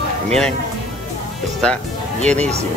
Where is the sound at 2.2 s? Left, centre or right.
Centre.